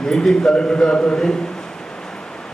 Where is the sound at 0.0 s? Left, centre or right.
Centre.